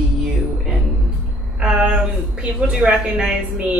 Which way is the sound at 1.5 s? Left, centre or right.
Centre.